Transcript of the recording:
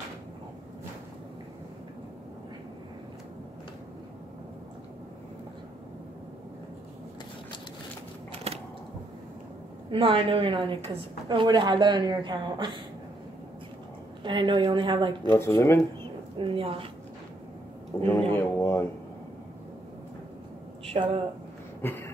No, I know you're not in it because I would have had that on your account. And I know you only have like... You want some lemon? Yeah. You only get one. Shut up.